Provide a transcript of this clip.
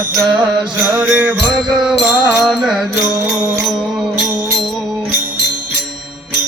સરે ભગવાન જો.